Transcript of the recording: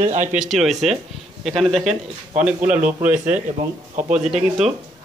আইপিএসটি রয়েছে, এখানে দেখেন অনেকগুলো লুপ রয়েছে এবং অপোজিটে কিন্তু।